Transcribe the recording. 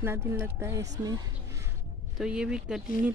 इतना दिन लगता है इसमें। तो ये भी कटिंग ही।